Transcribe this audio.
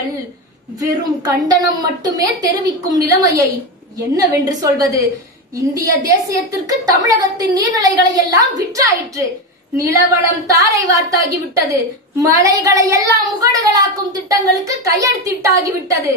வெறும் கண்டனம் மட்டுமே தெரிவிக்கும் நிலைமையை என்னவென்று சொல்வது? இந்திய தேசியத்திற்கு தமிழகத்தின் நீர்நிலைகளை எல்லாம் விற்றாயிற்று. நிலவளம் தாரை வார்த்தாகிவிட்டது. மலைகளை எல்லாம் முகடுகளாக்கும் திட்டங்களுக்கு கையெழுத்திட்டாகிவிட்டது.